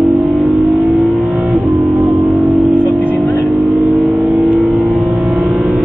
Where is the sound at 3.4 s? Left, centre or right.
Right.